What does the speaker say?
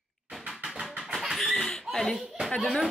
Allez, à demain.